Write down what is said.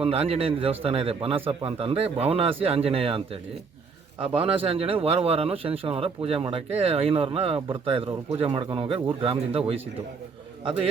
ಒಂದು ಆಂಜನೇಯನ ದೇವಸ್ಥಾನ ಇದೆ, ಬನಸಪ್ಪ ಅಂತಂದರೆ ಭವನಾಸಿ ಆಂಜನೇಯ ಅಂತೇಳಿ. ಆ ಭವನಾಸಿ ಆಂಜನೇಯ ವಾರ ವಾರನೂ ಶನಿ ಶನಿವಾರ ಪೂಜೆ ಮಾಡೋಕ್ಕೆ ಐನೂರನ್ನ ಬರ್ತಾಯಿದ್ರು. ಅವರು ಪೂಜೆ ಮಾಡ್ಕೊಂಡು ಹೋಗಿ ಊರು ಗ್ರಾಮದಿಂದ ವಹಿಸಿದ್ದು ಅದು.